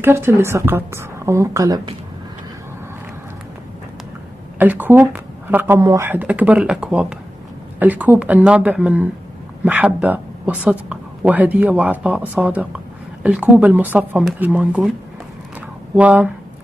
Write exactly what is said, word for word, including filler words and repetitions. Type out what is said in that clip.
الكرت اللي سقط أو انقلب، الكوب رقم واحد، أكبر الأكواب، الكوب النابع من محبة وصدق وهدية وعطاء صادق، الكوب المصفى مثل ما نقول. و.